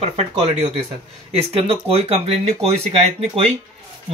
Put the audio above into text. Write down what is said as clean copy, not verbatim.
Perfect quality होती है sir. इसके अंदर कोई कंप्लेन नहीं, कोई शिकायत नहीं, कोई।